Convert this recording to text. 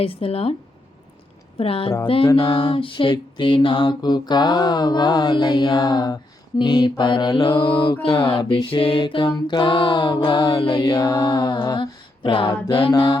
Praise the Lord. ప్రార్థనా శక్తి నాకు కావాలయా, నీ పరలోక అభిషేకం కావాలయా. ప్రార్థనా.